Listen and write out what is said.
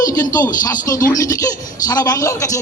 কিন্তু স্বাস্থ্য দুর্নীতিকে সারা বাংলার কাছে।